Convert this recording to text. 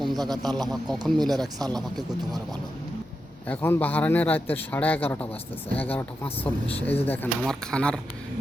কোন জায়গাতে আল্লাহ পাক কখন মিলে রাখছে আল্লাহ পাককে করতে পারে ভালো। এখন বাহরাইনের রাতের 11:30 বাজতেছে, 11:45। এই যে দেখেন আমার খানার।